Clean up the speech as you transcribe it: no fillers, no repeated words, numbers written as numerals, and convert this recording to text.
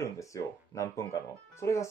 るんですよ。何分かの。それが